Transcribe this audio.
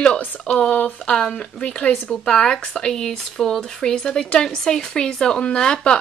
Lots of reclosable bags that I use for the freezer. They don't say freezer on there, but